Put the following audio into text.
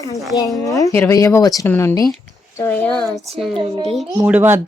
అధ్యాయము 20వ వచనం నుండి 20వ వచనం నుండి మూడవ.